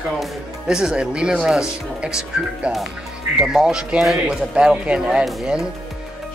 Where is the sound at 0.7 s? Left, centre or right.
Centre.